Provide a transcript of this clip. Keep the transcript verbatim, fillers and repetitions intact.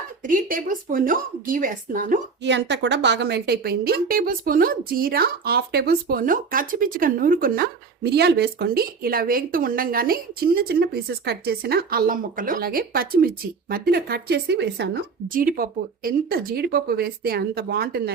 Three table spoon గీ వేస్తున్నాను. ఈ అంతా కూడా బాగా మెల్ట్ అయిపోయింది. One table spoon జీరా, half table spoon కచ్చిపిచ్చిగా నూరుకున్న మిరియాలు వేసుకోండి. ఇలా వేగుతూ ఉండంగానే చిన్న చిన్న పీసెస్ కట్ చేసిన అల్లం ముక్కలు, అలాగే పచ్చిమిర్చి మధ్యలో కట్ చేసి వేసాను. జీడిపప్పు, ఎంత జీడిపప్పు వేస్తే అంత బాగుంటుంది.